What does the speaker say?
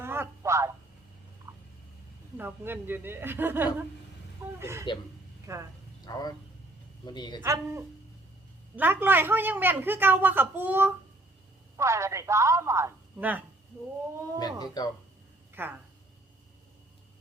ด บาท นับเงินอยู่นี่ เต็ม ค่ะ เอามื้อนี้ก็ อันหลักร้อยเฮายังแม่นคือเก่าบ่ค่ะปู่ ว่าก็ได้สามอัน น่ะโอ้ แม่นคือเก่า ค่ะ